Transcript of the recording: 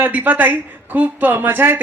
दीपाताई, खूप मजा येते.